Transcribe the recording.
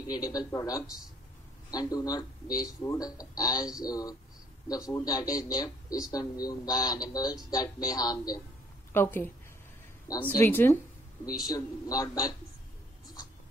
Biodegradable products and do not waste food, as the food that is left is consumed by animals that may harm them. Okay. And then Srijan? We should not buy.